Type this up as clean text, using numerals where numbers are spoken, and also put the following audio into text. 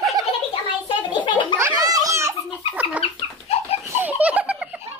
Take a picture of my celebrity friend.